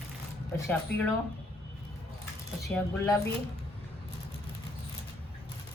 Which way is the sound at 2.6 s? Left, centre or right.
Centre.